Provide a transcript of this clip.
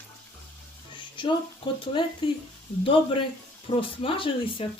Щоб котлети добре просмажилися,